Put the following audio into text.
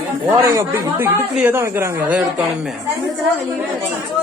போறீங்க அப்படி இடுப்புலயே தான் வைக்கிறாங்க எதை எடுத்தாலுமே.